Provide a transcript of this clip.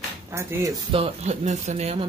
I did start putting this in there. I'm gonna